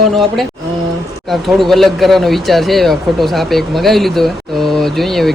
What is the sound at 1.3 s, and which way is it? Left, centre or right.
Speech, centre.